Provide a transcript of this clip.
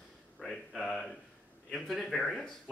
Right? Infinite variance.